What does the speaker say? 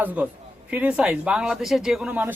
গজ free size, বাংলাদেশের যে কোনো মানুষ।